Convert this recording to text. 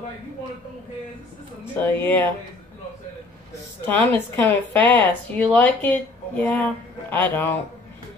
So yeah. Time is coming fast. You like it? Yeah, I don't.